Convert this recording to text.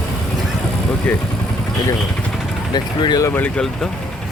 Okay, next వీడియోలో మళ్ళీ కలుద్దాం.